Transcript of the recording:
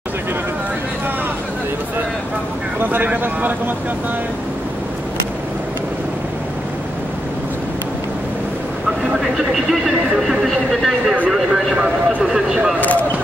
すいません、ちょっと記事車です右折して出たいんでよろしくお願いします。ちょっと右折します。